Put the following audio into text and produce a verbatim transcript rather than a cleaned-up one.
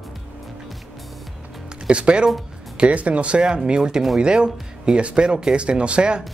Espero que este no sea mi último video y espero que este no sea